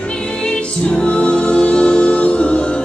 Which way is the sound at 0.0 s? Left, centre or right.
Centre.